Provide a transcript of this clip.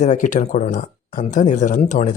ಕಿಟ್ಟನ್ನು ಕೊಡೋಣ ಅಂತ ನಿರ್ಧಾರ ತೊಗೊಂಡಿದ್ದಾರೆ.